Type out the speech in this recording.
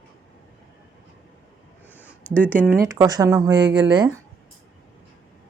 2-3 minute কষানো হয়ে গেলে।